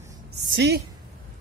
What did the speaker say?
Sí.